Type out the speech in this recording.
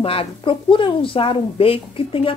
Magro. Procura usar um bacon que tenha